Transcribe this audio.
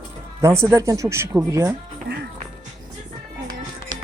Dans ederken çok şık olur ya.